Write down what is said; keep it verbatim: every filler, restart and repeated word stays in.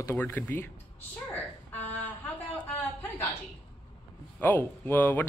What the word could be? Sure. Uh, how about uh, pedagogy? Oh, well, what